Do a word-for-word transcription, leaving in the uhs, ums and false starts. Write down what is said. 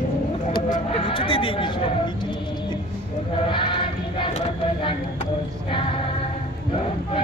উঁচুতেই দেখবি সব নিচু।